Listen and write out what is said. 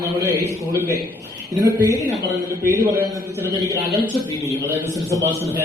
നമ്മുടെ ഈ സ്കൂളിന്റെ ഇതിന്റെ പേര് ഞാൻ പറയുന്നുണ്ട്. പേര് പറയാൻ ചിലപ്പോൾ എനിക്ക് അകൽച്ച ഫീൽ ചെയ്യും. അതായത് സെന്റ് സെബാസ്റ്റ്യൻ.